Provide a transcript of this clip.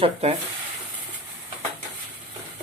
शकताय.